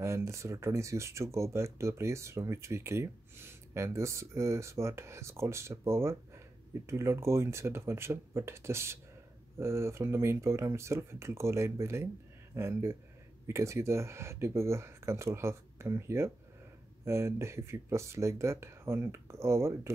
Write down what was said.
And this return is used to go back to the place from which we came. And this is what is called stepover. It will not go inside the function, but just from the main program itself, it will go line by line. And we can see the debugger console have come here. And if you press like that on over, it will